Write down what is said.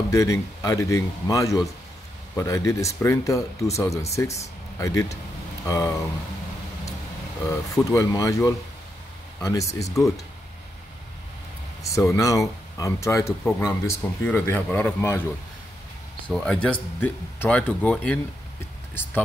Updating, editing modules, but I did a Sprinter 2006. I did footwell module, and it's good. So now I'm trying to program this computer. They have a lot of modules. So I just try to go in, it stuck.